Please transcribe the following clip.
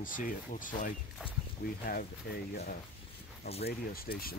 See, it looks like we have a radio station.